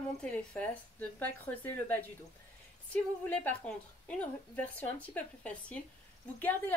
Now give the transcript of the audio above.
Monter les fesses, de ne pas creuser le bas du dos. Si vous voulez par contre une version un petit peu plus facile, vous gardez la